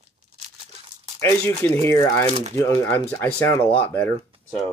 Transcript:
As you can hear, I sound a lot better. So.